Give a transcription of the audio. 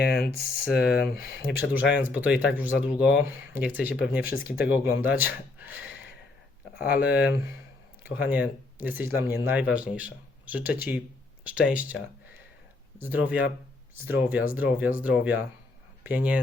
Więc nie przedłużając, bo to i tak już za długo, nie chcę się pewnie wszystkim tego oglądać, ale kochanie, jesteś dla mnie najważniejsza. Życzę Ci szczęścia, zdrowia, zdrowia, zdrowia, zdrowia, pieniędzy.